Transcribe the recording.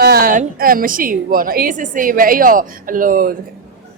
အဲမရှိဘူးပေါ့နော်အေးစစ်စစ်ပဲ။အဲ့တော့အဲ့လို။